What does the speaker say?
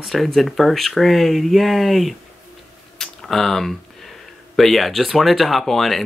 Milestones in first grade, yay! But yeah, just wanted to hop on and